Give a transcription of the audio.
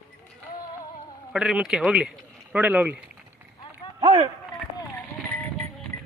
ಹೊಡ್ರಿ ಮುಂದಕ್ಕೆ ಹೋಗಲಿ, ರೋಡೆಲ್ಲ ಹೋಗಲಿ.